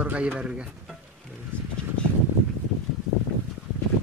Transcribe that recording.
Ебәрергә.